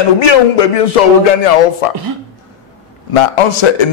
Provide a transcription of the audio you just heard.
Obi ehu baabi nso a ɔdwane a ɔfa na ɔnsɛ.